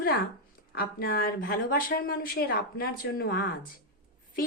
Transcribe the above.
আপনার ভালোবাসার মানুষের আপনার জন্য আজ।